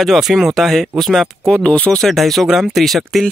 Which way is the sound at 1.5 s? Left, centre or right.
Left.